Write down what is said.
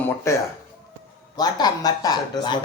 மொட்டையா? போட்டா மட்டா. சரி, dress.